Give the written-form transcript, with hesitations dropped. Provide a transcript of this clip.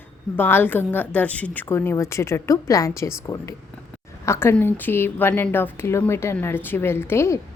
బాల్గంగా దర్శించుకొని వచ్చేటట్టు ప్లాన్ చేసుకోండి. అక్కడి నుంచి 1.5 కిలోమీటర్ నడిచి వెళ్తే.